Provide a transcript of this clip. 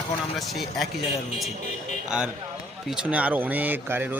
এখন আমরা সেই একই জায়গায় রয়েছি, আর পিছনে আরও অনেক গাড়ি রয়েছে।